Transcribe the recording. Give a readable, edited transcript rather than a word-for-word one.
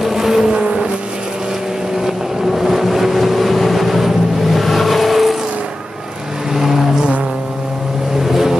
(no speech)